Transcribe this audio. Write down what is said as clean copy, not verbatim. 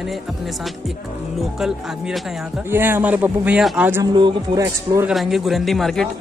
मैंने अपने साथ एक लोकल आदमी रखा है यहाँ का। ये है हमारे पप्पू भैया। आज हम लोगों को पूरा एक्सप्लोर कराएंगे गुरेंदी मार्केट।